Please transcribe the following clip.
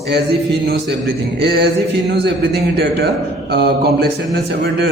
As if he knows everything. As if he knows everything, এটা একটা complex sentence.